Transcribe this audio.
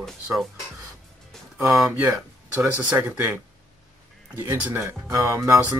So yeah, so that's the second thing, the internet. Now it's